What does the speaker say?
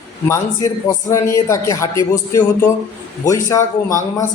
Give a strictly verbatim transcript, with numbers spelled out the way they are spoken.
মাংসের পসরা নিয়ে তাকে হাটে বসতে হতো। বৈশাখ ও মাঘ মাস।